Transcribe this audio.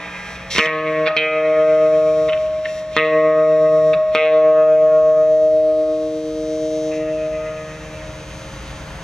(no speech)